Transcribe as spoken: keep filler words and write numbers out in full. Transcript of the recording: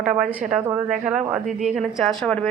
বাজে সেটাও তোমাদের দেখালাম। আর দিদি এখানে চা সবার।